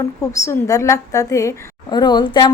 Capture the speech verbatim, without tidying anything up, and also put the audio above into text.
पण खूप सुंदर लागतात हे रोल. त्या.